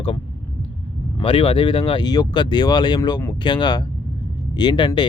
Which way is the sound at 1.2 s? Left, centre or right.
Left.